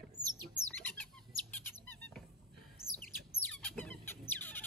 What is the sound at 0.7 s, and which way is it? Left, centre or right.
Chicken, centre.